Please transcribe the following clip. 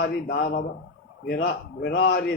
దానవ విరారి.